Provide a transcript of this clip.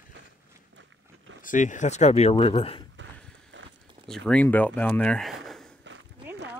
See, that's got to be a river. There's a green belt down there. Green belt?